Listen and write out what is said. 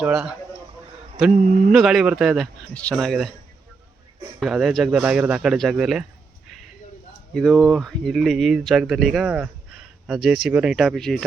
ಜೋಳ ತಣ್ಣು ಗಾಳಿ ಬರ್ತಾ ಇದೆ, ಎಷ್ಟು ಚೆನ್ನಾಗಿದೆ. ಈಗ ಅದೇ ಜಾಗದಲ್ಲಿ ಆಗಿರೋದು, ಆ ಕಡೆ ಜಾಗದಲ್ಲಿ ಇದು. ಇಲ್ಲಿ ಈ ಜಾಗದಲ್ಲಿ ಈಗ JCB.